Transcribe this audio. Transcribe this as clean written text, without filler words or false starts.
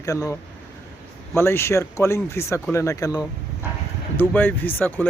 কেন? মালয়েশিয়ার calling visa খোলে না কেন? দুবাই ভিসা খোলে।